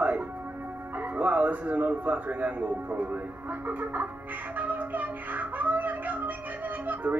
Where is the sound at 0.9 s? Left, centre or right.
Right.